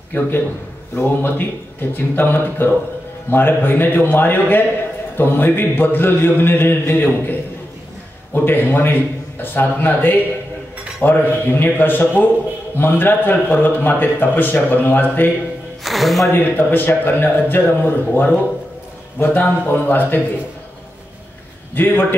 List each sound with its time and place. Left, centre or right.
0.1 s a man's voice: left
8.5 s a man's voice: left
15.8 s music: centre
16.3 s a man's voice: left
21.7 s a man's voice: left